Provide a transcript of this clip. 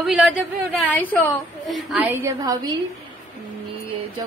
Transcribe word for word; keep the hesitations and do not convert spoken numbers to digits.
ভাবি লজ্জা পেও না, আইসো। আর এই যে ভাবি।